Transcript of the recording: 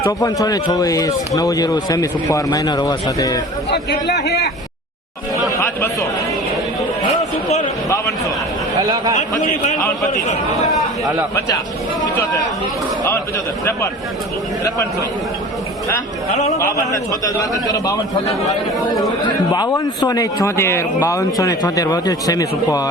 5426, નવું જીરું, semi super, minor અવાજ સાથે. કેટલા છે? 5200, 5200, 25, 52, 25, 50, 75, 52, 75, 53, 5300, હા, 52 ને 76 દ્વારકા કરો, 52 76. 5276, 5276 ભાવ છે, સેમી સુપર.